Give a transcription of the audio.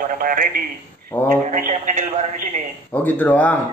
Barang-barang ready. Oh. Jadi saya mengambil barang di sini. Oh gitu doang.